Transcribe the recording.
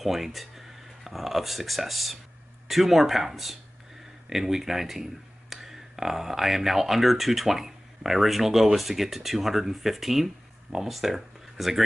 Point of success. 2 more pounds in week 19. I am now under 220. My original goal was to get to 215. I'm almost there. It's a great